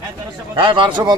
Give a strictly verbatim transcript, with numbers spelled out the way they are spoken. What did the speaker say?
হ্যাঁ, বারোশো।